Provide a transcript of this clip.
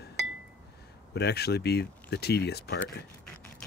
Would actually be the tedious part.